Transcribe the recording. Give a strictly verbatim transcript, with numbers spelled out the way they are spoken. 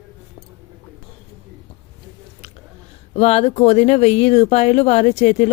వారు కోరిన వెయ్యి రూపాయలు వారి చేతిలో.